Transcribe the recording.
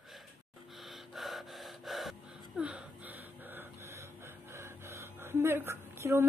Mec, qu'il en.